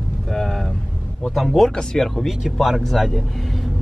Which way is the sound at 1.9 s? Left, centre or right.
Centre.